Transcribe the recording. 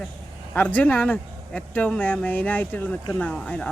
അർജുനാണ് ഏറ്റവും മെയിനായിട്ട് നിൽക്കുന്ന.